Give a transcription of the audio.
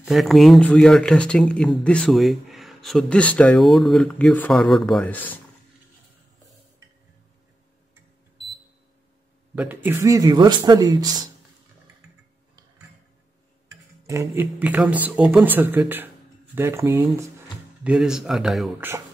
That means we are testing in this way, so this diode will give forward bias. But if we reverse the leads and it becomes open circuit, that means there is a diode.